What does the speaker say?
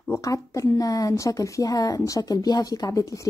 وقعدت نشكل بيها في كعبات.